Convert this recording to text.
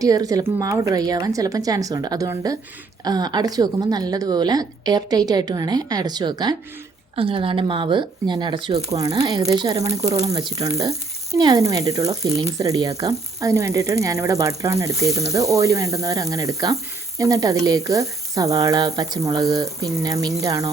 കയറി ചിലപ്പം മാവ് ഡ്രൈ ആവാൻ ചിലപ്പം ചാൻസ് ഉണ്ട്. അതുകൊണ്ട് അടച്ചു വെക്കുമ്പോൾ നല്ലതുപോലെ എയർ ടൈറ്റ് ആയിട്ട് വേണേ അടച്ചു വെക്കാൻ. അങ്ങനെ തന്നെ മാവ് ഞാൻ അടച്ചു വെക്കുവാണ്. ഏകദേശം അരമണിക്കൂറോളം വെച്ചിട്ടുണ്ട്. ഇനി അതിന് വേണ്ടിയിട്ടുള്ള ഫില്ലിങ്സ് റെഡിയാക്കാം. അതിന് വേണ്ടിയിട്ട് ഞാനിവിടെ ബട്ടറാണ് എടുത്തേക്കുന്നത്. ഓയിൽ വേണ്ടുന്നവർ അങ്ങനെ എടുക്കാം. എന്നിട്ട് അതിലേക്ക് സവാള, പച്ചമുളക്, പിന്നെ മിന്റാണോ.